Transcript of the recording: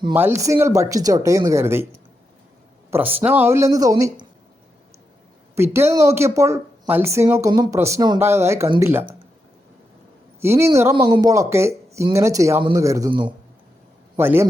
മത്സ്യങ്ങൾ ഭക്ഷിച്ചോട്ടെ എന്ന് കരുതി. പ്രശ്നമാവില്ലെന്ന് തോന്നി. പിറ്റേന്ന് നോക്കിയപ്പോൾ മത്സ്യങ്ങൾക്കൊന്നും പ്രശ്നമുണ്ടായതായി കണ്ടില്ല. ഇനി നിറം മങ്ങുമ്പോഴൊക്കെ ഇങ്ങനെ ചെയ്യാമെന്ന് കരുതുന്നു. വലിയ.